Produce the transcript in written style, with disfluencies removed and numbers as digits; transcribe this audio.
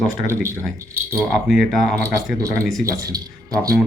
10 টাকাতে বিক্রি হয়। তো আপনি এটা আমার কাছ থেকে 2 টাকা নিচেই পাচ্ছেন। তো আপনি।